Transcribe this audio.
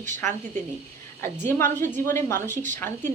শান্তিতে নেই। আর যে মানুষের জীবনে মানসিক শান্তি